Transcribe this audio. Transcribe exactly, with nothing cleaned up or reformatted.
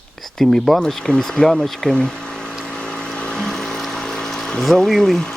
З тими баночками, скляночками. Залили.